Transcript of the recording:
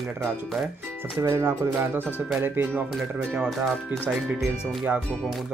Letter आ चुका है। सबसे पहले मैं आपको दिखाता हूँ, सबसे पहले पेज में ऑफर लेटर में क्या होता है, आपकी सारी डिटेल्स होंगी, आपको कौन कौन सा।